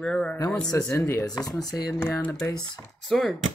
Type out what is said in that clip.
That one says India. Does this one say India on the base? Sorry.